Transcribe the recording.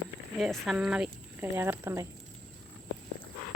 సన్నవి ఎగురుతున్నాయి.